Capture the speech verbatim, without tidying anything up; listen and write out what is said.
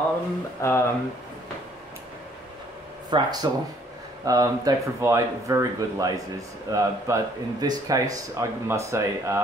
Um, Fraxel, um, they provide very good lasers, uh, but in this case, I must say, uh,